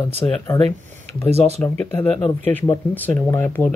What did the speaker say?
Say it already. And please also don't forget to hit that notification button so you know when I upload.